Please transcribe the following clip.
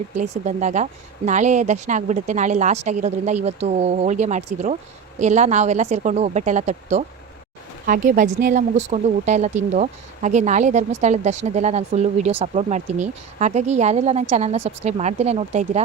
ಪ್ಲೇಸಿಗೆ ಬಂದಾಗ ನಾಳೆ ದರ್ಶನ ಆಗಿಬಿಡುತ್ತೆ. ನಾಳೆ ಲಾಸ್ಟ್ ಆಗಿರೋದ್ರಿಂದ ಇವತ್ತು ಹೋಳಿಗೆ ಮಾಡಿಸಿದ್ರು. ಎಲ್ಲ ನಾವೆಲ್ಲ ಸೇರಿಕೊಂಡು ಒಬ್ಬಟ್ಟೆಲ್ಲ ತಟ್ಟು, ಹಾಗೆ ಭಜನೆ ಎಲ್ಲ ಮುಗಿಸ್ಕೊಂಡು ಊಟ ಎಲ್ಲ ತಿಂದು, ಹಾಗೆ ನಾಳೆ ಧರ್ಮಸ್ಥಳದ ದರ್ಶನದೆಲ್ಲ ನಾನು full videos upload ಮಾಡ್ತೀನಿ. ಹಾಗಾಗಿ ಯಾರೆಲ್ಲ ನನ್ನ ಚಾನಲ್ನ ಸಬ್ಸ್ಕ್ರೈಬ್ ಮಾಡ್ದೇ ನೋಡ್ತಾ ಇದ್ದೀರಾ.